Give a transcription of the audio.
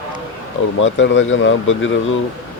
ಅವ್ರು ಮಾತಾಡಿದಾಗ ನಾನು ಬಂದಿರೋದು.